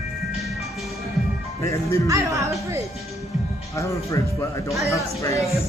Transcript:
I literally I don't have a fridge. I have a fridge, but I don't have space.